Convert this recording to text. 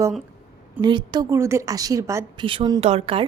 এবং নৃত্যগুরুদের আশীর্বাদ ভীষণ দরকার।